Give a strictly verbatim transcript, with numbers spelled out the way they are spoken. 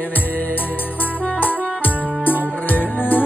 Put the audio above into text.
เว หรือ